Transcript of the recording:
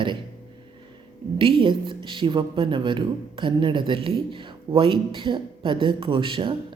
ಡಿ.ಎಸ್. ಶಿವಪ್ಪನವರು ಕನ್ನಡದಲ್ಲಿ ವೈದ್ಯ ಪದಕೋಶ.